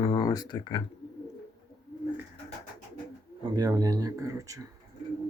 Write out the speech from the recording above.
Ось таке объявление, короче.